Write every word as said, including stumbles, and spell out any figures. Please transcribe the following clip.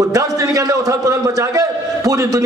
वो दस दिन के अंदर उथल पुथल मचा के पूरी दुनिया।